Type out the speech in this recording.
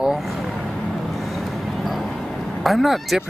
I'm not dipping.